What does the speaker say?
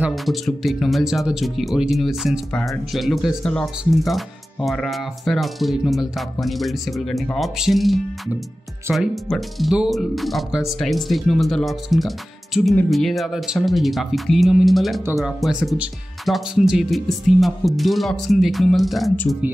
आपको कुछ लुक देखने को मिल जाता है जो कि ओरिजिन से इंस्पायर्ड जो लुक है इसका लॉक स्क्रीन का। और फिर आपको देखने को मिलता है आपको अनेबल डिसेबल करने का option, sorry but दो आपका स्टाइल्स देखने को मिलता है लॉक स्क्रीन का, जो कि मेरे को ये ज़्यादा अच्छा लगा। ये काफ़ी क्लीन और मिनिमल है। तो अगर आपको ऐसा कुछ लॉक स्क्रीन चाहिए तो इस थीम में आपको दो लॉक स्क्रीन देखने को मिलता है, जो कि